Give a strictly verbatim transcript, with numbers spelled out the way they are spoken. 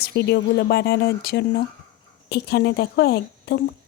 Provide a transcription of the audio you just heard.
ভিডিওগুলো বানানোর জন্য। এখানে দেখো একদম।